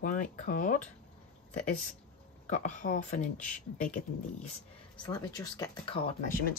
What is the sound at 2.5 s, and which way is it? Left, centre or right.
Speech, left.